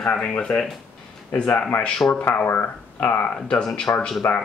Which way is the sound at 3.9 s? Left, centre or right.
Left.